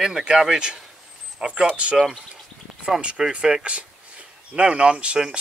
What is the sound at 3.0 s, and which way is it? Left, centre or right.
Speech, right.